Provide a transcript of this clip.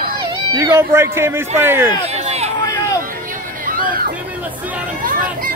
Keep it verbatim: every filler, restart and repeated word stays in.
You gonna break Timmy's fingers. Timmy, let's see how them.